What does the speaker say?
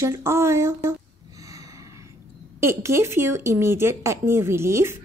Oil. It gives you immediate acne relief.